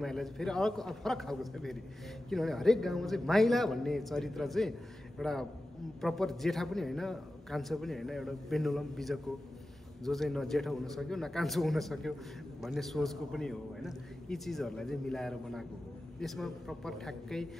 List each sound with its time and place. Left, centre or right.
0.0 s a man's voice: centre